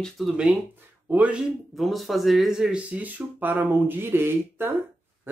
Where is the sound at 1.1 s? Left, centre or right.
Centre.